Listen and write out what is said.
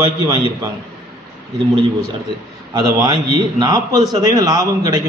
ரூபாய்க்கு வாங்கியிருப்பாங்க. இது முடிஞ்சு போச்சு. அடுத்து அதை வாங்கி 40% லாபம் கிடைக்கும்.